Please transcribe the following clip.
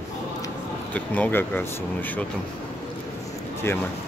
Так много, оказывается, ну еще там темы.